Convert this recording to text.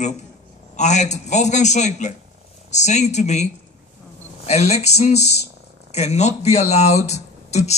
Group, I had Wolfgang Schäuble saying to me, elections cannot be allowed to